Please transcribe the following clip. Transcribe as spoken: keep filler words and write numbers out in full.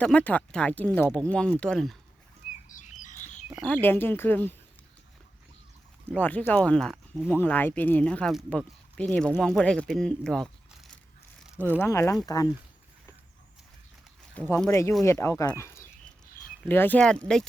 มาถ่าถ่ากินดอกบักม่วงตัวนั้น อ้าแดงจึงคืง หลอดที่เก่าหั่นล่ะบักม่วงหลายปีนี้นะคะบักปีนี้บักม่วงผู้ใดก็เป็นดอก เบอร์ว่างอลังการ เจ้าของบ่ได้อยู่เฮ็ดเอากะ เหลือแค่ได้